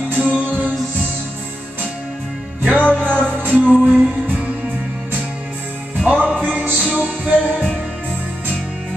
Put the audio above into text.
To lose your love to win, or be so fair.